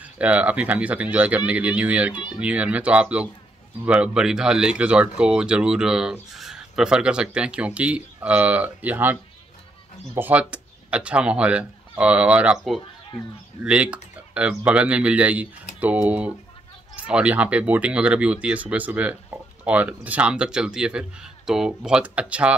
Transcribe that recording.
अपनी फैमिली के साथ एंजॉय करने के लिए न्यू ईयर में, तो आप लोग बरिधा लेक रिजॉर्ट को ज़रूर प्रेफर कर सकते हैं, क्योंकि यहाँ बहुत अच्छा माहौल है और आपको लेक बगल में मिल जाएगी। तो और यहाँ पे बोटिंग वगैरह भी होती है सुबह सुबह और शाम तक चलती है फिर, तो बहुत अच्छा।